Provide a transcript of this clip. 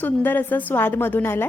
सुंदर असं स्वाद मधून आलाय.